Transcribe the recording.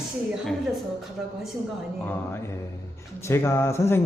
혹시 하늘에서 가라고 하신 거 아니에요? 아, 예. 제가 선생님.